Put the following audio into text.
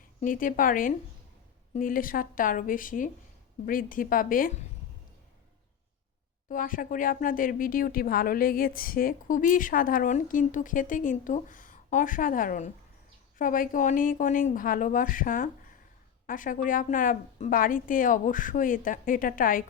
নিতে পারেন, নিলে স্বাদটা আরও বেশি বৃদ্ধি পাবে। তো আশা করি আপনাদের ভিডিওটি ভালো লেগেছে। খুবই সাধারণ কিন্তু খেতে কিন্তু অসাধারণ। সবাইকে অনেক অনেক ভালোবাসা। আশা করি আপনারা বাড়িতে অবশ্যই এটা ট্রাই।